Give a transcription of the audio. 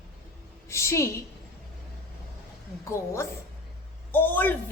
She goes.